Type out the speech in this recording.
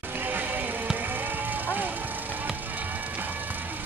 Alrighty.